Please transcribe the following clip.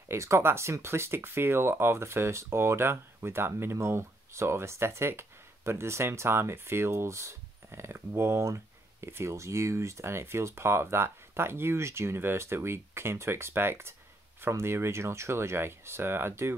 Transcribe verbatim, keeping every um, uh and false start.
It's got that simplistic feel of the First Order with that minimal sort of aesthetic, but at the same time it feels uh, worn, it feels used, and it feels part of that, that used universe that we came to expect from the original trilogy. So I do